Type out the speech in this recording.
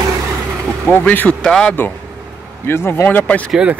O povo vem chutado e eles não vão olhar pra esquerda.